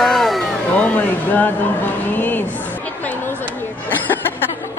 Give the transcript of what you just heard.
Oh my God, ang bangis. Hit my nose on here.